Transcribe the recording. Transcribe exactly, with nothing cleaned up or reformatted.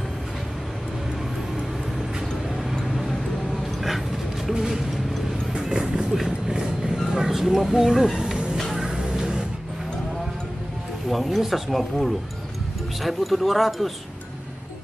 Duit. Wih, seratus lima puluh. Uang ini seratus lima puluh. Tapi saya butuh dua ratus.